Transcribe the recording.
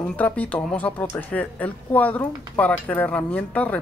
Un trapito vamos a proteger el cuadro para que la herramienta